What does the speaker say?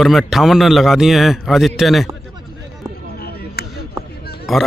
और में 58 रन लगा दिए हैं आदित्य ने। और।